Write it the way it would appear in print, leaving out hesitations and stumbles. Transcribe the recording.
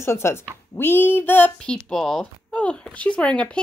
This one says, "We the people." Oh, she's wearing a pink.